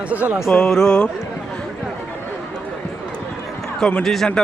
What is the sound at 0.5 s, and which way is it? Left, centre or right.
Speech, centre.